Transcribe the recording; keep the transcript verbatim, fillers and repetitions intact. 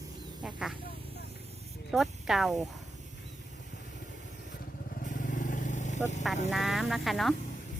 เนี่ยค่ะ รถเก่า รถปั่นน้ำนะคะเนาะ